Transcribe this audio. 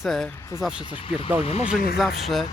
to zawsze coś pierdolnie. Może nie zawsze.